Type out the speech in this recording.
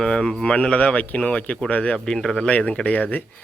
மண்ணில் தான் வைக்கணும் வைக்கக்கூடாது அப்படின்றதெல்லாம் எதுவும் கிடையாது.